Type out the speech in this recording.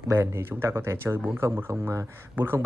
Bền thì chúng ta có thể chơi 4010 40.